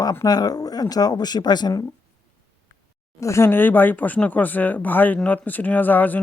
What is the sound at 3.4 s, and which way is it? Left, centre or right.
Speech, left.